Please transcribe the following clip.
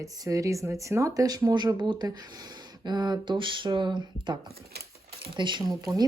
Різна ціна теж може бути. Тож, так, те, що ми помітили.